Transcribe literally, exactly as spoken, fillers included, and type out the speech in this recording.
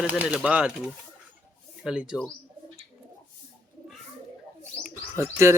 છે ને એટલે બાદ ખાલી જો અત્યારે.